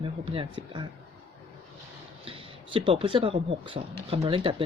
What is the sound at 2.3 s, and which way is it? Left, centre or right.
Speech, right.